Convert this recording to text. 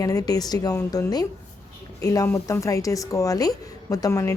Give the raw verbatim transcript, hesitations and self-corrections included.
అనేది టేస్టీగా ఉంటుంది. ఇలా మొత్తం ఫ్రై చేసుకోవాలి. మొత్తం అన్ని.